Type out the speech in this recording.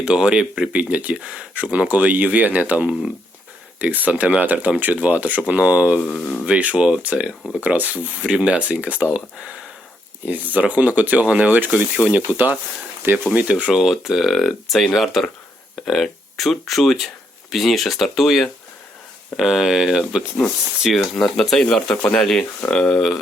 Догори припідняті, щоб воно, коли її вигне там тих сантиметр там чи два, то щоб воно вийшло це, якраз в рівнесеньке стало. І за рахунок цього невеличкого відхилення кута, то я помітив, що от цей інвертор чуть-чуть пізніше стартує. Бо, ну, на цей інвертор панелі.